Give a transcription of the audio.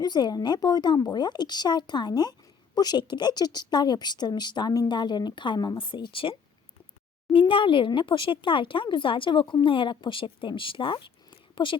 Üzerine boydan boya ikişer tane bu şekilde cırt cırtlar yapıştırmışlar minderlerinin kaymaması için. Minderlerini poşetlerken güzelce vakumlayarak poşetlemişler. Poşet.